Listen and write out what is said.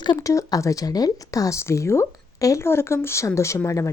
Welcome to our channel Das view. எல்லோருக்கும் சந்தோஷமான.